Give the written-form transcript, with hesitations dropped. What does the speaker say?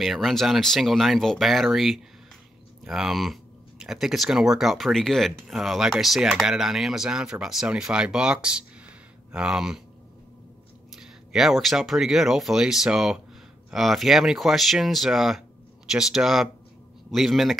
It runs on a single 9-volt battery. I think it's going to work out pretty good. Like I say, I got it on Amazon for about 75 bucks. Yeah, it works out pretty good, hopefully. So if you have any questions, just leave them in the